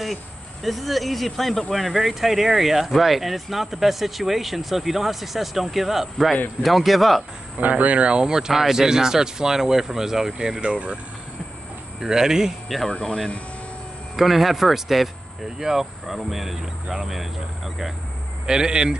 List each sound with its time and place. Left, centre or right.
0.7 s speech: centre
7.7 s speech: right
8.1 s speech: centre
12.0 s speech: centre
14.1 s speech: centre
18.5 s speech: centre